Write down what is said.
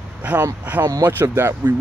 How much of that we